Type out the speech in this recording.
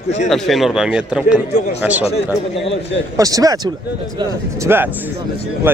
2400 درهم قل 10 دراهم. واش تباعت ولا؟ تباعت. الله.